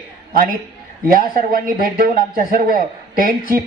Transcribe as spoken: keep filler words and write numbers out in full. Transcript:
आणि या सर्वांनी भेट देऊन आमच्या सर्व टेंटची.